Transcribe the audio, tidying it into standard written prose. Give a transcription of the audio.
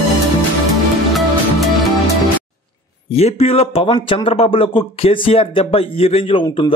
ఏపీలో పవన్ చంద్రబాబులకు కేసీఆర్ దెబ్బ ఈ రేంజ్లో ఉంటుందా?